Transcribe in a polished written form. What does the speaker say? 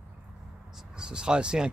Ce sera assez.